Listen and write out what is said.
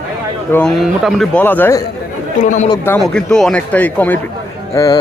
এবং মোটামুটি বলা যায় তুলনামূলক দামও কিন্তু অনেকটাই কমে।